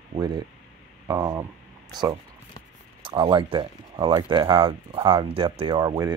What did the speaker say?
with it. So I like that. I like that how in depth they are with it.